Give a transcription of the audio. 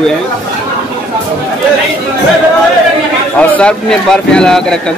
हुए हैं और सर्फ में बर्फ यहाँ लगा के रखा।